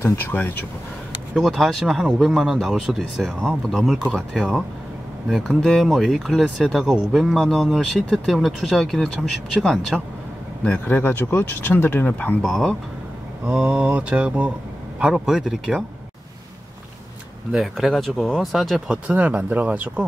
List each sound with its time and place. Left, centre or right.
0.0 s speech: left
1.3 s speech: centre
12.4 s speech: centre
13.5 s speech: centre
17.5 s speech: centre
18.9 s speech: centre